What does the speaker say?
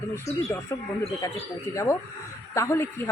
শুধু দর্শক বন্ধুদের কাছে পৌঁছে যাব। তাহলে কি